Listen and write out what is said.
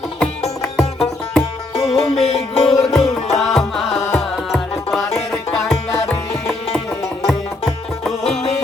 তুমি গুরু আমার পারের কান্ডারি, তুমি।